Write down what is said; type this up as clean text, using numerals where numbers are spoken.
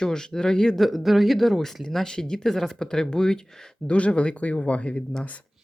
Що ж, дорогі, дорогі дорослі, наші діти зараз потребують дуже великої уваги від нас.